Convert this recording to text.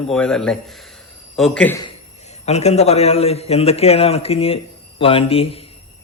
പോയതല്ലേ. ഓക്കെ, അനക്കെന്താ പറയാനുള്ളത്? എന്തൊക്കെയാണ് അനക്കിനി വേണ്ടി?